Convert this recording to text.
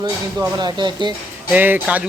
কিন্তু আমরা একে একে কাজ।